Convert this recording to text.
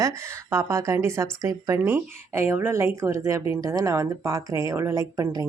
பாப்பாக்காண்டி subscribe பண்ணி எவ்வளோ like வருது அப்படின்றத நான் வந்து பார்க்குறேன். எவ்வளோ லைக் பண்ணுறீங்க.